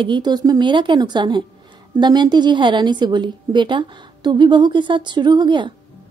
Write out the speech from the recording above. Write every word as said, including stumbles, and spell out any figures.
तो उसमें मेरा क्या नुकसान है? दमयंती जी हैरानी से बोली, बेटा तू भी बहू के साथ शुरू हो गया।